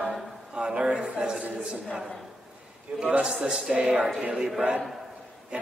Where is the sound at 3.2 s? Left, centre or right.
Centre.